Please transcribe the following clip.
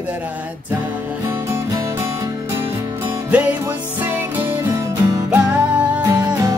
That I die. They were singing bye.